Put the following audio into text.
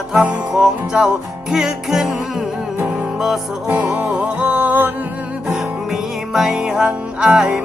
ธรรมของเจ้าคือขึ้น บ่สน มีไม่หังอาย